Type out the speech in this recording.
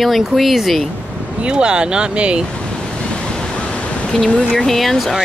Feeling queasy. You are, not me. Can you move your hands? All right.